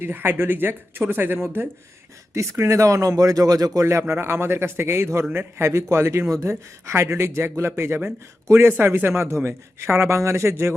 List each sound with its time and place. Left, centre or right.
0.0 s speech: right
2.3 s speech: right
3.8 s speech: right